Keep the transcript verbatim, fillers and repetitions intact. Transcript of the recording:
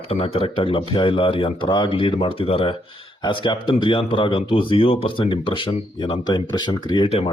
Captain correct ಆಗಿ ಲಭ್ಯ ಇಲ್ಲ. ರಿಯಾನ್ ಪರಾಗ್ ಲೀಡ್ ಮಾಡ್ತಿದ್ದಾರೆ. As captain rayon Parag ಅಂತೂ zero percent impression, ಏನಂತ ಇಂಪ್ರೆಷನ್ ಕ್ರಿಯೇಟೇ.